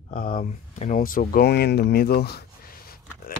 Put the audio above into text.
And also going in the middle.